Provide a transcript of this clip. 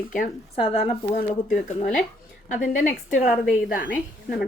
വയ്ക്കാം. സാധാരണ പൂവ് നമ്മൾ കുത്തി വെക്കുന്ന പോലെ. അതിന്റെ നെക്സ്റ്റ് കളർ ഇതാണ് നമ്മുടെ.